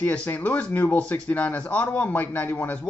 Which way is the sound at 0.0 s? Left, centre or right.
Centre.